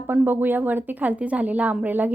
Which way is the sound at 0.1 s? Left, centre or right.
Right.